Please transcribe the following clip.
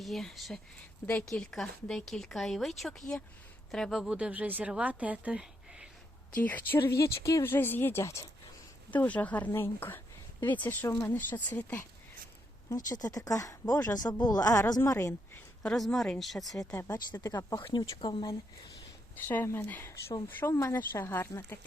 Є ще декілька айвичок є. Треба буде вже зірвати, а то ті черв'ячки вже з'їдять. Дуже гарненько. Дивіться, що в мене ще цвіте. Бачите, така, боже, забула. А, розмарин. Розмарин ще цвіте. Бачите, така пахнючка в мене. Ще в мене, що в мене ще гарне таке.